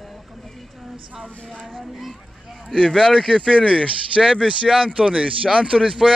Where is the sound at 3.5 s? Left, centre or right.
Right.